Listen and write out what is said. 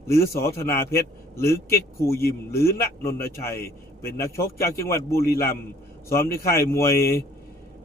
หรือสอธนาเพชร หรือเก๊กคูยิม หรือณนนทชัย เป็นนักชกจากจังหวัดบุรีรัมย์ซ้อมที่ค่ายมวย